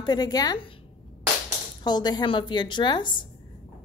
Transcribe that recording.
It again. Hold the hem of your dress.